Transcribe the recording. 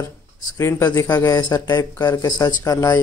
Screen पर दिखा गया ऐसा टाइप करके सर्च करना है।